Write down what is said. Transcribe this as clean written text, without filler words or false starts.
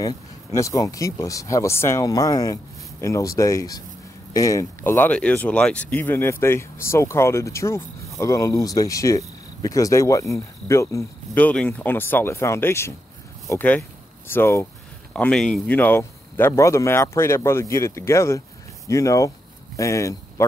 And it's going to keep us, have a sound mind in those days. And a lot of Israelites, even if they so-called it the truth, are going to lose their shit because they wasn't building on a solid foundation. Okay? So, I mean, you know, that brother, man, I pray that brother get it together, you know. And like